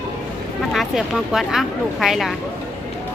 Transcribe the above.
มาหาเสือของขวัญอ่ะลูกใครล่ะ